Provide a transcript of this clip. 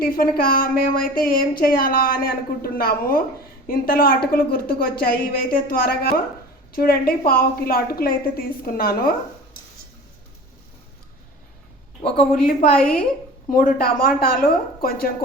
Tiffin మేమైతే ఏం చేయాలా అని అనుకుంటున్నాము. ఇంతలో అటుకులు గుర్తుకొచ్చాయి. ఇవైతే త్వరగా చూడండి, పావు కిలో అటుకులు అయితే తీసుకున్నాను. ఒక ఉల్లిపాయ, 3 టమాటాలు, కొంచెం.